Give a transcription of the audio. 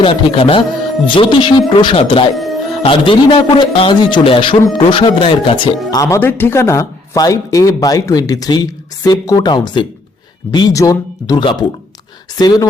ঠিকানা জ্যোতিষী প্রসাদ রায়। আর দেরি না করে আজই চলে আসুন প্রসাদ রায়ের কাছে। আমাদের ঠিকানা 5A/23 Sepco township, B zone, Durgapur 7।